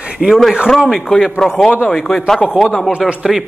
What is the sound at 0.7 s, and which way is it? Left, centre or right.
Speech, centre.